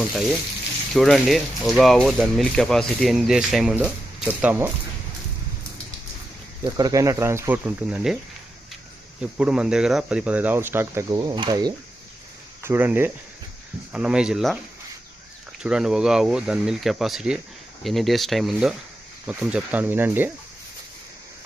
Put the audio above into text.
ఉంటాయి. చూడండి, ఒక ఆవు దాని మిల్క్ కెపాసిటీ ఎన్ని డేస్ టైం ఉందో చెప్తాము. ఎక్కడికైనా ట్రాన్స్పోర్ట్ ఉంటుందండి. ఎప్పుడు మన దగ్గర 10-15 ఆవులు స్టాక్ తగ్గవు, ఉంటాయి. చూడండి, అన్నమయ్య జిల్లా. చూడండి, ఒక ఆవు దాని మిల్క్ కెపాసిటీ ఎన్ని డేస్ టైం ఉందో మొత్తం చెప్తాను, వినండి.